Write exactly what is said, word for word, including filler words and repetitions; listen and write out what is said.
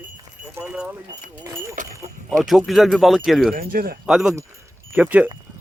O balığı alayım. Oo. Aa, çok güzel bir balık geliyor. Bence de. Hadi bakayım. Kepçe.